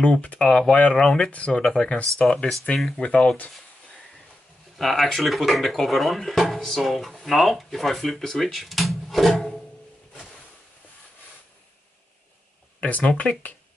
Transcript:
Looped a wire around it so that I can start this thing without actually putting the cover on. So now, if I flip the switch, there's no click.